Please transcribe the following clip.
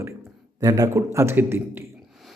ধ্যান রাখুন আজকের দিনটি।